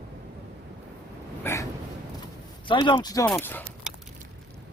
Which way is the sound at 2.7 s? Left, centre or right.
Centre.